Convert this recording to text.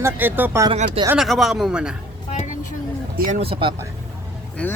Anak, ito parang arte. Anak, hawakan mo muna. Parang siyang Iyan mo sa papa.